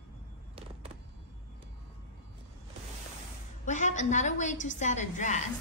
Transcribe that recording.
We have another way to set a dress.